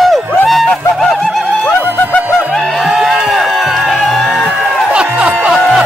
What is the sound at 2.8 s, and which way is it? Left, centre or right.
Music, centre.